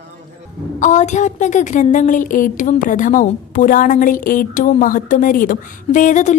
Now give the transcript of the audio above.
ആധ്യാത്മിക ഗ്രന്ഥങ്ങളിൽ ഏറ്റവും പ്രഥമവും പുരാണങ്ങളിൽ ഏറ്റവും മഹത്വമേറിയതും വേദതുല്യ.